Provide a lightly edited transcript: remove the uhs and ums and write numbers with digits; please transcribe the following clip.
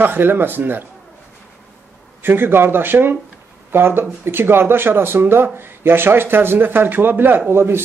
Fəxr eləməsinlər. Çünki iki qardaş arasında yaşayış tərzində fərq ola bilər, ola bilsin.